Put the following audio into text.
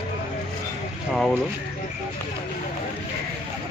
ఆవులు.